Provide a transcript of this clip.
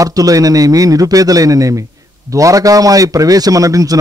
ఆర్తులైననేమి నిరుపేదలైననేమి Dwarakamai ప్రవేశమనరించున.